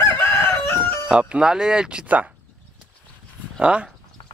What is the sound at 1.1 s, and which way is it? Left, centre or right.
Speech, centre.